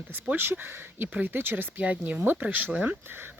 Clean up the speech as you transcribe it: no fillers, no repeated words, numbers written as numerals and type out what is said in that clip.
З Польщі і прийти через 5 днів. Ми прийшли.